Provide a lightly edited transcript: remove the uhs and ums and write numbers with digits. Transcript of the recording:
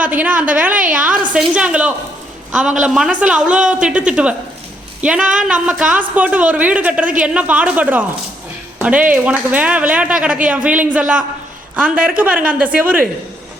பார்த்தீங்கன்னா அந்த வேலையை யார் செஞ்சாங்களோ அவங்கள மனசில் அவ்வளோ திட்டுவேன். ஏன்னா நம்ம காசு போட்டு ஒரு வீடு கட்டுறதுக்கு என்ன பாடுபடுறோம். அடே உனக்கு விளையாட்டாக கிடக்கு என் ஃபீலிங்ஸ் எல்லாம். அந்த இருக்கு பாருங்க அந்த செவுரு.